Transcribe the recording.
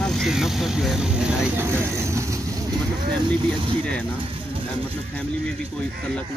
से नफरत जो है ना, वो लड़ाई झगड़ा से है ना, मतलब फैमिली भी अच्छी रहे ना, मतलब फैमिली में भी कोई तल्लक।